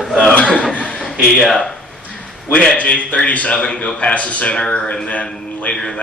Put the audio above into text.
We had J37 go past the center, and then later